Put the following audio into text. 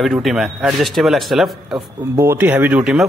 Duty में adjustable axle है, बहुत ही हैवी ड्यूटी में।